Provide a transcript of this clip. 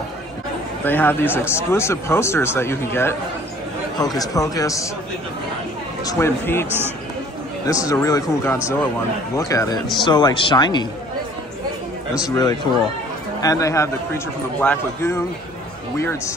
They have these exclusive posters that you can get. Hocus Pocus, Twin Peaks. This is a really cool Godzilla one. Look at it. It's so like shiny. This is really cool. And they have the Creature from the Black Lagoon, Weird.